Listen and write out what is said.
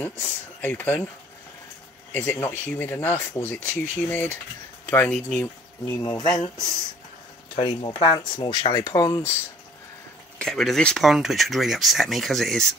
Open. Is it not humid enough, or is it too humid? Do I need new more vents? Do I need more plants, more shallow ponds? Get rid of this pond, which would really upset me because it is